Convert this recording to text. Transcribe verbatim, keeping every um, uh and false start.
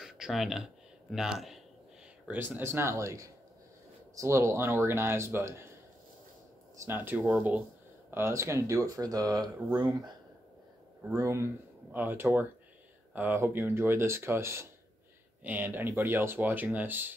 Trying to not, it's, it's not like, it's a little unorganized, but it's not too horrible. Uh, that's gonna do it for the room, room uh, tour. I uh, hope you enjoyed this, cuss, and anybody else watching this.